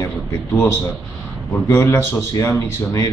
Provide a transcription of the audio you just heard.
Respetuosa, porque hoy la sociedad misionera.